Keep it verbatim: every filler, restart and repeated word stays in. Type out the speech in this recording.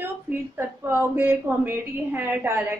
हो, फील कर पाओगे। कॉमेडी है, डायरेक्ट।